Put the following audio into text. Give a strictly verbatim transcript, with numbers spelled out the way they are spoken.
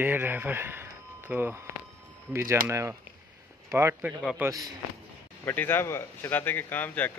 ये ड्राइवर तो अभी जाना है अपार्टमेंट वापस। भट्टी साहब, शहजादे के काम चेक।